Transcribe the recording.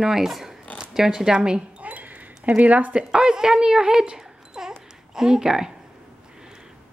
Noise. Do you want your dummy? Have you lost it? Oh, it's down to your head. Here you go.